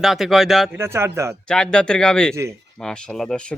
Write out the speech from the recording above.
দাঁতে কয় দাঁত? এটা 4 দাঁত। 4 দাঁতের গাভী। জি। মাশাআল্লাহ দর্শক।